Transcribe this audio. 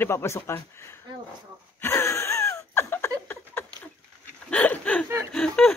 Papasok ka. Ah, papasok.